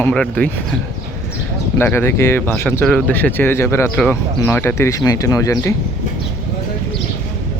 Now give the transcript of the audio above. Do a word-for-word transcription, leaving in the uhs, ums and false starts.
সম্রাট দুই ঢাকা থেকে ভাসানচরের উদ্দেশ্যে ছেড়ে যাবে রাত্র নয়টা তিরিশ মিনিটে নৌযানটি।